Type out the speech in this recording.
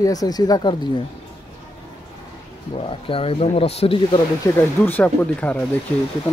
ऐसे सीधा कर दिए। वाह क्या एकदम रसरी की तरह। देखिए गाइस दूर से आपको दिखा रहा है, देखिए कितना।